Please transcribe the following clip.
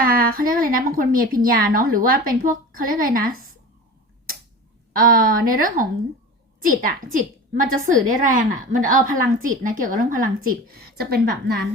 เขาเรียกอะไรนะ บางคนมีอภิญญาเนาะหรือว่าเป็นพวกเขาเรียกอะไรนะ ในเรื่องของ จิตอะจิตมันจะสื่อได้แรงอะมันพลังจิตนะเกี่ยวกับเรื่องพลังจิตจะเป็นแบบนั้น